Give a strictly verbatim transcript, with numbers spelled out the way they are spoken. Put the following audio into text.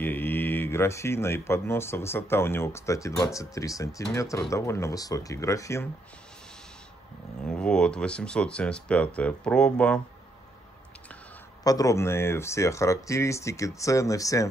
И графина, и подноса. Высота у него, кстати, двадцать три сантиметра. Довольно высокий графин. Вот, восемьсот семьдесят пятая проба. Подробные все характеристики, цены, вся